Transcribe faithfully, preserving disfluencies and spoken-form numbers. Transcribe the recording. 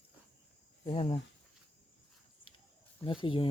છે ને નથી જોયું.